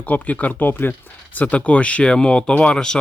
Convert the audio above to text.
Копки картоплі. Це також ще мого товариша.